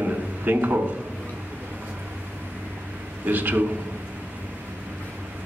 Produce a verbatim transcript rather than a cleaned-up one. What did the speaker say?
Think of is to.